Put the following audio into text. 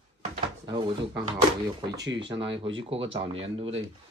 然后我就刚好我也回去，相当于回去过个早年，对不对？